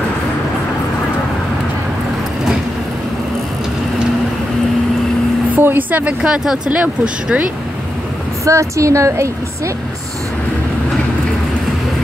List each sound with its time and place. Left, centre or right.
5.6 s a sound: right
6.2 s speech: centre
8.5 s a woman's voice: right